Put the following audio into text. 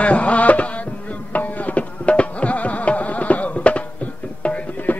حاڪم.